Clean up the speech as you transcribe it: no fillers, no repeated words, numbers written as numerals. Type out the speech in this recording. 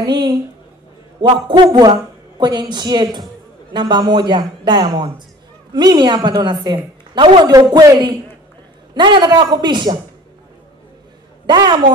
Wasanii wakubwa kwenye nchi yetu, namba 1 Diamond. Mimi hapa ndo nasema, na huo ndio ukweli. Nani anataka kubisha? Diamond.